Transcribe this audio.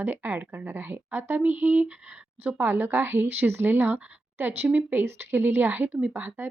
Add करणार आहे. आता मी ही जो पालक आहे शिजलेला त्याची मी पेस्ट केलेली आहे. तुम्ही पाहताय.